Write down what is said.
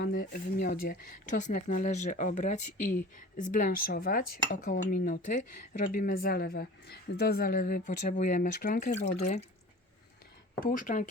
W miodzie. Czosnek należy obrać i zblanszować około minuty. Robimy zalewę. Do zalewy potrzebujemy szklankę wody, pół szklanki.